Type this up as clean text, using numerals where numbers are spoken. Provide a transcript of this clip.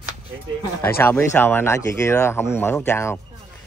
Tại sao biết sao mà nãy chị kia đó không mở khẩu trang không?